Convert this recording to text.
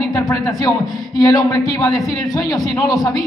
Interpretación. Y el hombre que iba a decir el sueño si no lo sabía.